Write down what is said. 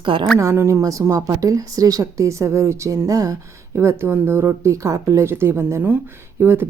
ನಮಸ್ಕಾರ, ನಾನು ನಿಮ್ಮ ಸುಮಾ ಪಾಟೀಲ್, ಶ್ರೀ ಶಕ್ತಿ ಸವಿರುಚಿಯಿಂದ ಇವತ್ತು ಒಂದು ರೊಟ್ಟಿ ಕಾಳು ಪಲ್ಯ ಜೊತೆ ಬಂದೆನು. ಇವತ್ತು.